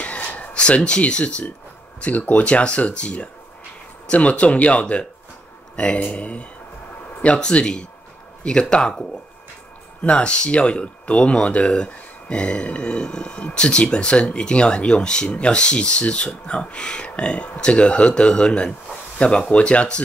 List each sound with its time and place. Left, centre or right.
0.0 s a sound: left
2.0 s speech: left
10.0 s speech: left